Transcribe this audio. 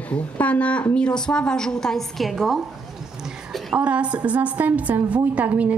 Pana Mirosława Żółtańskiego oraz zastępcę wójta gminy